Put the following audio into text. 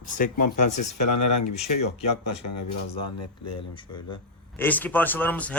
Sekman pensesi falan herhangi bir şey yok. Yaklaş kanka, biraz daha netleyelim şöyle. Eski parçalarımız.